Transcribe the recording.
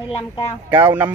Cao. Cao.